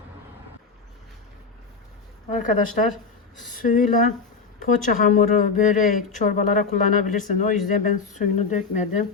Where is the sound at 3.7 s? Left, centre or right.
Left.